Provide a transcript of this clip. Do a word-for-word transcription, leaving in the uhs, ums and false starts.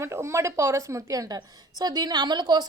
ఉమ్మడి పౌర స్మృతి అంటారు. సో దీని అమలు కోసం.